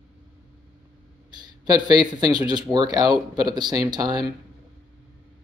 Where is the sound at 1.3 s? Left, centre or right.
Centre.